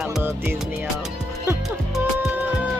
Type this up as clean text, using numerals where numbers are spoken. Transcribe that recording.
I love Disney, y'all.